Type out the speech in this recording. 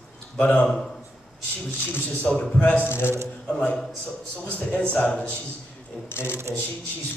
But she was just so depressed, and then I'm like, so what's the inside of it? She's